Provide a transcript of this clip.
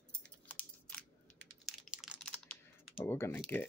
What we're gonna get.